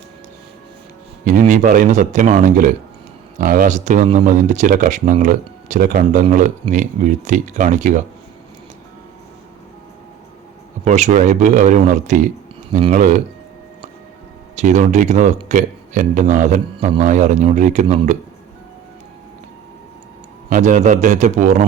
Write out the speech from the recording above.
ഇനി നീ പറയുന്ന സത്യമാണെങ്കിൽ ആകാശത്ത് നിന്നും അതിന്റെ ചില കഷ്ണങ്ങൾ, ചില ഖണ്ഡങ്ങൾ നീ വീഴ്ത്തി കാണിക്കുക. അപ്പോൾ ഷുഐബ് അവരെ ഉണർത്തി, നിങ്ങൾ ചെയ്തുകൊണ്ടിരിക്കുന്നതൊക്കെ എന്റെ നാഥൻ നന്നായി അറിഞ്ഞുകൊണ്ടിരിക്കുന്നുണ്ട്. ആ ജനത അദ്ദേഹത്തെ പൂർണ്ണ.